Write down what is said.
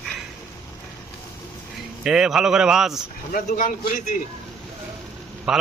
এ ভালো করে ভাজ। আমরা দোকান খুলেছি। ভালো।